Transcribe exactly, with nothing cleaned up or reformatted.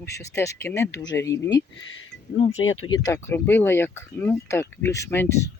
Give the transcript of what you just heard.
Що стежки не дуже рівні. Ну, вже я тоді так робила, як, ну, так, більш-менш.